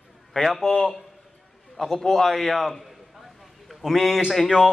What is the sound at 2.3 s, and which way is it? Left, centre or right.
Speech, centre.